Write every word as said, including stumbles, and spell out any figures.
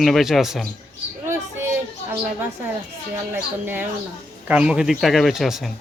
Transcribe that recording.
আপনি বেঁচে আছেন? রয়েছে, আল্লাহ বাঁচায় রাখছে, আল্লাহ তো নেয়ও না। কার মুখের দিক তাকায় বেঁচে আছেন?